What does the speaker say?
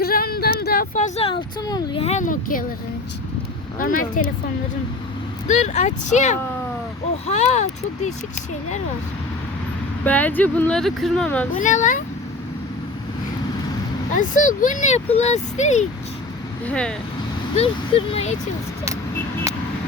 Gramdan daha fazla altın oluyor her Nokia'ların için. Normal telefonların. Dur açayım. Aa, Oha, çok değişik şeyler var. Bence bunları kırmamamız. Bu ne lan? Asıl bu ne, plastik? He. Dur, kırmaya çalışacağım.